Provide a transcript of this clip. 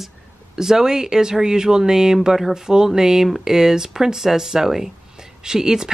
Zoe is her usual name, but her full name is Princess Zoe. She eats